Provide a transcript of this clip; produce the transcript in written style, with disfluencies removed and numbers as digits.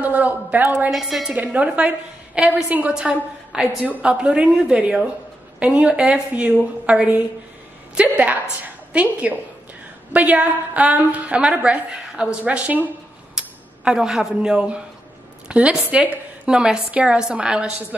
The little bell right next to it to get notified every single time I do upload a new video. And if you already did that, thank you. But yeah, I'm out of breath. I was rushing. I don't have no lipstick, no mascara, so my eyelashes look